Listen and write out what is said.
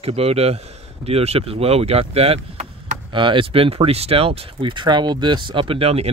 Kubota dealership as well. We got that. It's been pretty stout. We've traveled this up and down the